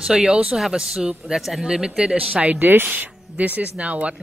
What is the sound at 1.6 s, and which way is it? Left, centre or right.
Speech, centre.